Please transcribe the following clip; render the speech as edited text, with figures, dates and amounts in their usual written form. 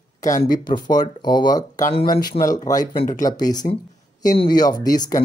can be preferred over conventional right ventricular pacing in view of these